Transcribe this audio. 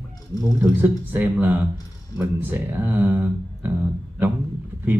Cũng muốn thử sức xem là mình sẽ đóng phim.